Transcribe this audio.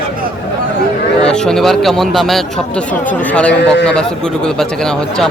শনিবার কেমন দামে সবচেয়ে ছোট ছোট ষাঁড় এবং বকনা বাছুর গরুগুলো বেচা কেনা হচ্ছে।